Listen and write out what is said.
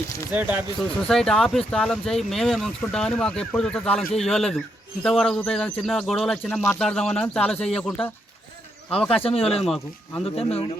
Society office తాళం చేయి మేమే ఉంచుకుంటామని మాకు ఎప్పుడు చూస్తే తాళం చేయి ఇవ్వలేదు. ఇంతవరకు చూస్తే ఏదైనా చిన్న గొడవలు వచ్చినా మాట్లాడదామని తాళం చేయకుండా అవకాశం ఇవ్వలేదు మాకు. అందుకే మేము.